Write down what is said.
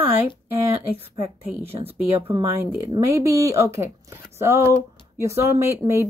Type and expectations. Be open-minded. Maybe, okay, so your soulmate may